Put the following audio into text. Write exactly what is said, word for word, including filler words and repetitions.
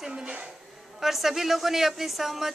मिली और सभी लोगों ने अपनी सहमति।